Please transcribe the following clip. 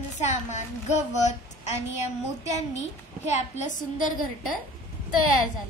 सामान, गवत आणि या मोत्यांनी हे आपलं सुंदर घरटं तयार झालं.